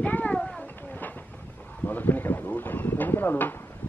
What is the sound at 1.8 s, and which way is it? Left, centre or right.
Speech, left.